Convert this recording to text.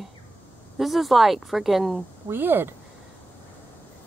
This is like freaking weird.